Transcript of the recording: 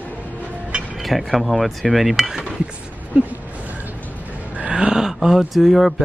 I can't come home with too many bikes. Oh, do your best.